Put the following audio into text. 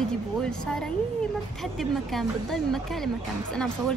بقول سارة يي ما بتهدي بمكان، بتضل من مكان لمكان، بس أنا عم صور.